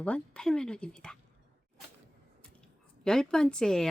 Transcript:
원 8만원입니다. 10번째예요.